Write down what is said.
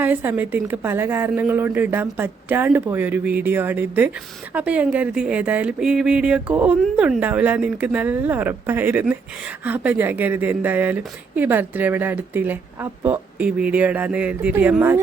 ആയ സമയത്ത് എനിക്ക് പല കാരണങ്ങളുകൊണ്ട് ഇടാൻ പറ്റാണ്ട് പോയൊരു വീഡിയോ ആണിത്. അപ്പോൾ ഞാൻ കരുതി ഏതായാലും ഈ വീഡിയോക്ക് ഒന്നും ഉണ്ടാവില്ല എന്ന് എനിക്ക് നല്ല ഉറപ്പായിരുന്നു. അപ്പം ഞാൻ കരുതി എന്തായാലും ഈ ബർത്ത്ഡേ ഇവിടെ അടുത്തില്ലേ, അപ്പോൾ ഈ വീഡിയോ ഇടാമെന്ന് കരുതിയിട്ട് ഞാൻ.